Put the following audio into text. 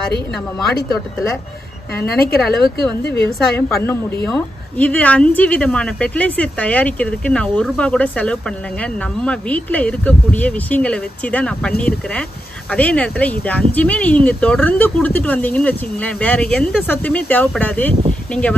மாதிரி நம்ம மாடி தோட்டத்தில் நினைக்கிற அளவுக்கு வந்து விவசாயம் பண்ண முடியும். இது 5 விதமான ஃபெர்டிலைசர் தயாரிக்கிறதுக்கு நான் ஒரு ரூபா கூட செலவு பண்ணலைங்க. நம்ம வீட்டில் இருக்கக்கூடிய விஷயங்களை வச்சு தான் நான் பண்ணியிருக்கிறேன். அதே நேரத்தில் இது 5மே நீங்கள் தொடர்ந்து கொடுத்துட்டு வந்தீங்கன்னு வச்சுங்களேன், வேற எந்த சத்துமே தேவைப்படாது. நீங்கள்.